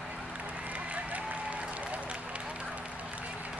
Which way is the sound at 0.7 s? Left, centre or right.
Right.